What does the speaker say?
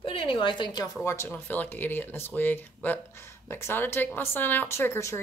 But anyway, thank y'all for watching. I feel like an idiot in this wig, but I'm excited to take my son out trick-or-treating.